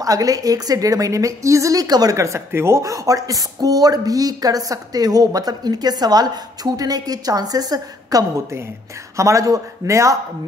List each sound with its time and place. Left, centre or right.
0.0 s speech: right
2.1 s speech: right
9.1 s a man's voice: right